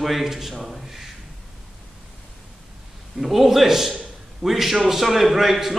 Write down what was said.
Way to salvation. And all this we shall celebrate.